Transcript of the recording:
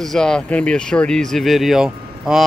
This is going to be a short, easy video.